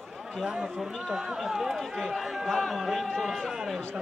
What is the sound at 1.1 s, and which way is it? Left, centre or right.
Speech, centre.